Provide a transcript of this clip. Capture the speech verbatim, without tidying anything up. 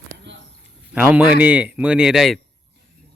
เอามือนี้มือนี้ได้